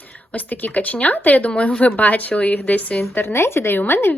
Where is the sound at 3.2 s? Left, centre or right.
Left.